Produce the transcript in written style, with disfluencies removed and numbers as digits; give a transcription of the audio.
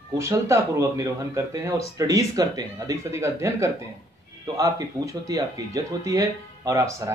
कुशलतापूर्वक निर्वहन करते हैं और स्टडीज करते हैं, अधिक से अधिक अध्ययन करते हैं, तो आपकी पूछ होती है, आपकी इज्जत होती है और आप सराहे।